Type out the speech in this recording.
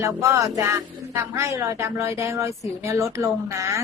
แล้วก็จะทำให้รอยดำรอยแดงรอยสิวเนี่ยลดลงนะ